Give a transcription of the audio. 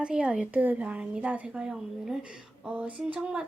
안녕하세요. 유튜브 별입니다. 제가 오늘은 신청받.